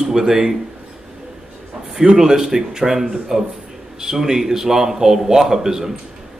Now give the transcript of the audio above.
With a feudalistic trend of Sunni Islam called Wahhabism.